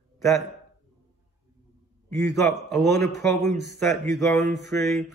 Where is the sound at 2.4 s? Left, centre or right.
Centre.